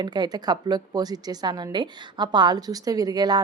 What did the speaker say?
అయితే కప్లోకి పోసి ఇచ్చేసానండి. ఆ పాలు చూస్తే విరిగేలా.